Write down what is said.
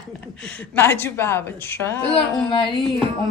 معجون به هوا. بذار اونوری.